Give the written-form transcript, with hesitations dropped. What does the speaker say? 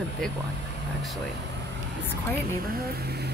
A big one, actually. It's a quiet neighborhood.